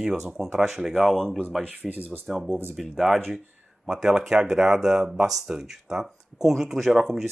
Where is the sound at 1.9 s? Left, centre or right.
Right.